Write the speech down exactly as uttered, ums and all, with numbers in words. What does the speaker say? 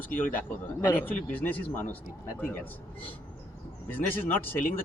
जेवढी दाखवतो ना, आणि बरोबर. Actually business is माणुसकी, nothing else. Business is not selling the.